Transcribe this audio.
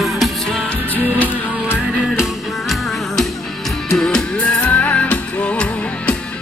ฉันที่โรยเอาไว้ด้วยดอกไม้ ดูแล โท